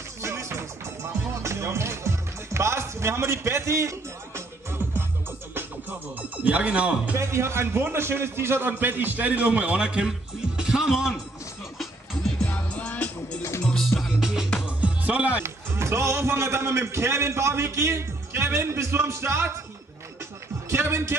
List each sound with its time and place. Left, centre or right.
0.2 s music: right
5.5 s music: right
6.3 s speech: right
7.2 s a man's voice: right; by 10.1 s centre
10.6 s music: centre
12.4 s music: left
13.7 s music: centre
14.2 s music: centre
14.8 s music: right
15.4 s a man's voice: right
20.7 s music: right